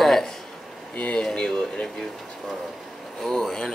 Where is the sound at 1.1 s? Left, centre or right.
Centre.